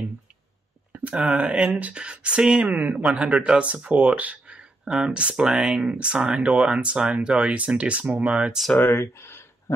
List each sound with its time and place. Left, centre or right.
0.9 s speech: centre
2.6 s speech: right
3.0 s speech: centre
8.8 s speech: left
9.7 s dog: left